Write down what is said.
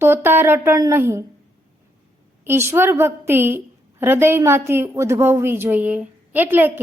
તોતા રટણ નહીં. ઈશ્વર ભક્તિ હૃદયમાંથી ઉદ્ભવવી જોઈએ, એટલે કે.